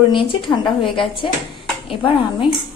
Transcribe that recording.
করে নিয়েছি, ঠান্ডা হয়ে গেছে। এবার আমি